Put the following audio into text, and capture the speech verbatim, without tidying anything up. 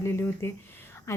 आलेले होते.